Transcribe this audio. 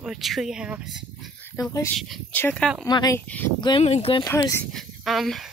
A tree house. Now let's check out my grandma and grandpa's.